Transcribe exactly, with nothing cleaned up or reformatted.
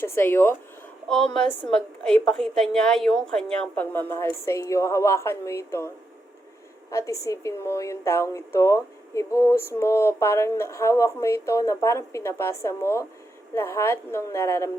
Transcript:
Siya sa iyo o mas mag, ay pakita niya yung kanyang pagmamahal sa iyo. Hawakan mo ito. At isipin mo yung taong ito. Ibuhos mo, parang hawak mo ito na parang pinapasa mo lahat ng nararamdaman.